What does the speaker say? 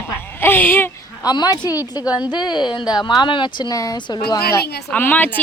அம்மாச்சி வீட்டுக்கு வந்து இந்த மாமன் மச்சின்னு சொல்லுவாங்க. அம்மாச்சி.